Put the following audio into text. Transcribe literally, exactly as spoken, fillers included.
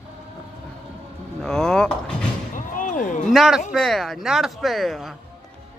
No. Oh. Not a spare. Not a spare.